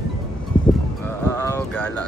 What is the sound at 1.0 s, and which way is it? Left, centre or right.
Speech, centre.